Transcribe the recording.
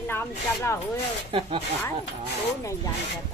नाम चला हो, कोई नहीं जानता।